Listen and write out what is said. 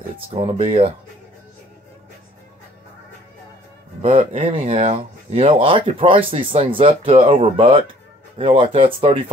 It's going to be a... But anyhow, you know, I could price these things up to over a buck. You know, like that's 35.